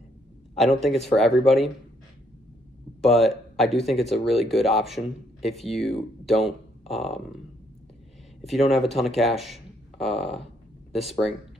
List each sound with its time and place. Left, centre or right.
0.6 s speech: centre
3.0 s speech: centre
8.5 s speech: centre
10.4 s a sound: centre